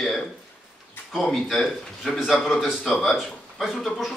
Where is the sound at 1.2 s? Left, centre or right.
Centre.